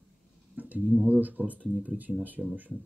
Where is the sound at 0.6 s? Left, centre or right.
Right.